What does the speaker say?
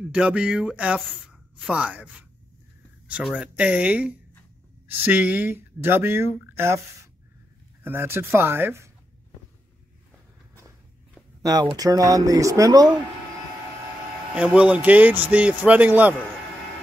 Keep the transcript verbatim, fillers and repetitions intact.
W, F, five. So we're at A, C, W, F, and that's at five. Now we'll turn on the spindle and we'll engage the threading lever.